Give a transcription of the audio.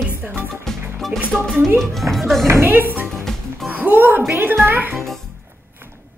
Gesteld. Ik stopte niet voordat de meest gore bedelaar.